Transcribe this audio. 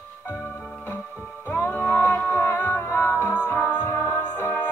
There at Grandpa's house.